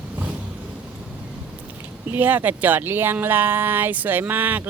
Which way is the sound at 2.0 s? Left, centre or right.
Right.